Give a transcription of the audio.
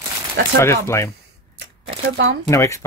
That's her bum. Just blame. That's her bum. No X.